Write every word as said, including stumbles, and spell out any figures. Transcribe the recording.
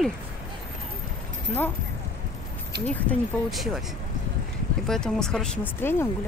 Но у них это не получилось. И поэтому мы с хорошим настроением гуляем.